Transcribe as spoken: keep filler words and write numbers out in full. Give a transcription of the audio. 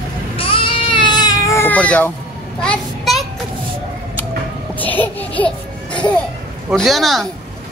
ऊपर जाओ, उठ जा ना।